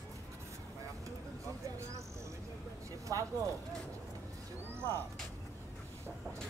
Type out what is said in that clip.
সে পাগল, সে উন্মাদ।